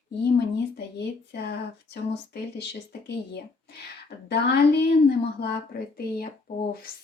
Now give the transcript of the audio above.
І мені здається, в цьому стилі щось таке є. Далі не могла пройти я повз.